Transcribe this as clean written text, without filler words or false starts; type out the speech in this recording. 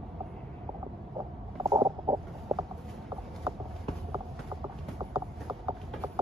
(no speech)